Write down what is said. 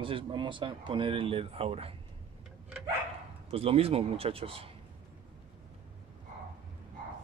Entonces vamos a poner el LED ahora. Pues lo mismo, muchachos.